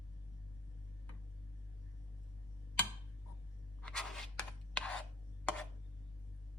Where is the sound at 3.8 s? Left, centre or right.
Centre.